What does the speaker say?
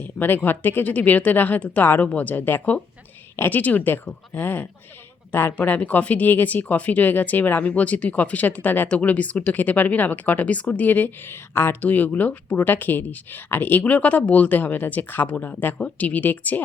মানে ঘর থেকে যদি বেরোতে না হয় তো আরও মজা। দেখো অ্যাটিটিউড দেখো, হ্যাঁ। তারপরে আমি কফি দিয়ে গেছি, কফি রয়ে গেছে। এবার আমি বলছি তুই কফির সাথে তাহলে এতগুলো বিস্কুট তো খেতে পারবি না, আমাকে কটা বিস্কুট দিয়ে দে, আর তুই ওগুলো পুরোটা খেয়ে নিস। আর এগুলোর কথা বলতে হবে না যে খাবো না। দেখো টিভি দেখছে।